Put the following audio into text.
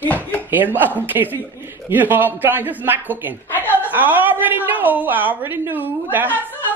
Here's my, okay, see, you know, I'm trying, this is my cooking. I know. I already knew that.